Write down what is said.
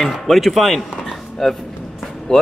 What did you find? What?